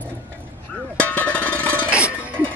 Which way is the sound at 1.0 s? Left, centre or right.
Centre.